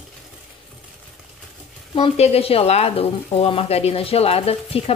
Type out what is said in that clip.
Manteiga gelada ou a margarina gelada fica